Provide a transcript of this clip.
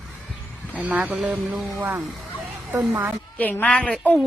ใบไม้ก็เริ่มร่วง ต้นไม้เก่งมากเลย โอ้โห